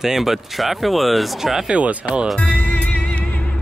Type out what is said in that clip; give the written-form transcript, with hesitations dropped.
Dang, but traffic was hella.